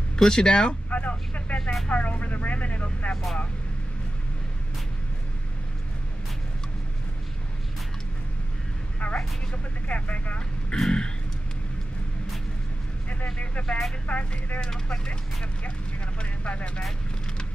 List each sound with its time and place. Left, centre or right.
0.2 s speech: centre
0.8 s vehicle: left
1.6 s speech: centre
1.9 s speech: left
9.0 s vehicle: left
9.8 s speech: left
10.7 s speech: left
13.1 s speech: left
13.7 s speech: centre
14.0 s speech: left
16.2 s speech: left